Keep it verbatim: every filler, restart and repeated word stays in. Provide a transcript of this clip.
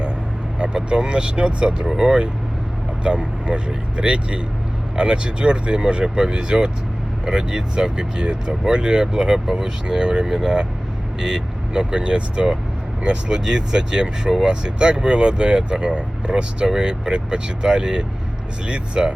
А потом начнется другой, а там, может, и третий, а на четвертый, может, повезет родиться в какие-то более благополучные времена и, наконец-то, насладиться тем, что у вас и так было до этого, просто вы предпочитали злиться.